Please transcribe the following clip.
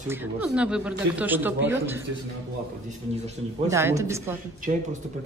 Ну, на выбор, да, кто что пьет. Естественно, оплата. Здесь вы ни за что не платите. Да, это бесплатно. Чай просто.